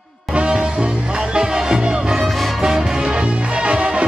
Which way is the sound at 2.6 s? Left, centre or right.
Centre.